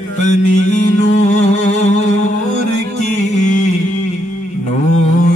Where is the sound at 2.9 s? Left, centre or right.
Centre.